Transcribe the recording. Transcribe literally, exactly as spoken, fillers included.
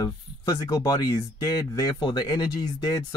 The physical body is dead, therefore the energy is dead. So